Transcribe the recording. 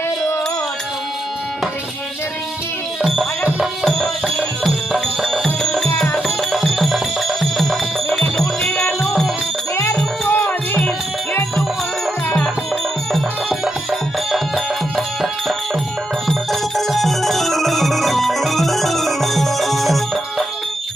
தேரோட்டம் நெருங்கி நெருங்கி பழகும் போது நிழலும் நிழலும் சேரும் போது இரண்டும் ஒன்றாகும்.